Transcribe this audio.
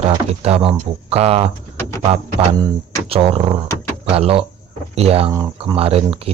Kita membuka papan cor balok yang kemarin.